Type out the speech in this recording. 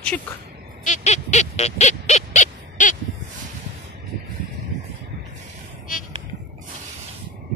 Чик.